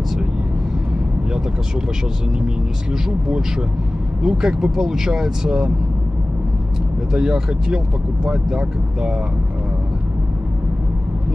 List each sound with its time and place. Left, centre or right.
4.2 s speech: centre
7.1 s speech: centre